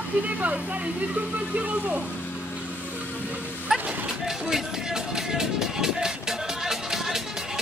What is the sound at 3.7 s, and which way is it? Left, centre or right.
Speech, centre.